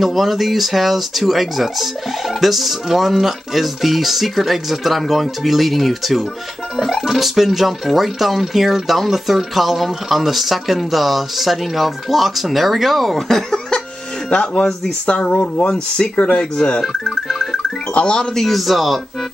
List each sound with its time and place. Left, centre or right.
0.0 s speech: centre
13.3 s cough: centre
14.3 s speech: left
16.5 s speech: left
16.8 s speech: centre
17.9 s speech: left
18.3 s speech: centre